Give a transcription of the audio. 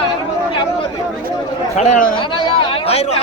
கடை 1000.